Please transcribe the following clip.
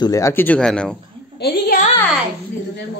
তুলে আর কিছু খায় না ও। এদিকে আয়।